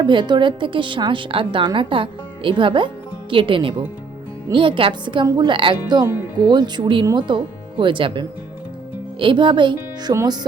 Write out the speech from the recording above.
ভেতরের থেকে শাঁস আর দানাটা এইভাবে কেটে নেব। নিয়ে ক্যাপসিকামগুলো একদম গোল চুড়ির মতো হয়ে যাবে। এইভাবেই সমস্ত।